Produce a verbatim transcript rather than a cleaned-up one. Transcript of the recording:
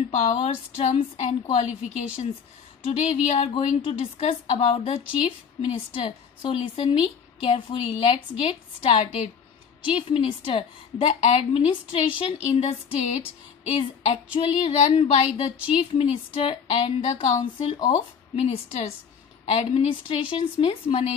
Powers, terms and qualifications. Today we are going to discuss about the Chief Minister. So listen me carefully. Let's get started. Chief Minister. The administration in the state is actually run by the Chief Minister and the Council of Ministers. Administrations means management.